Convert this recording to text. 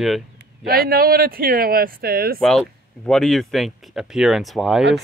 Yeah. I know what a tier list is. Well, what do you think appearance-wise?